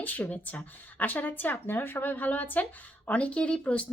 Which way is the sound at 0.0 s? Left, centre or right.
Left.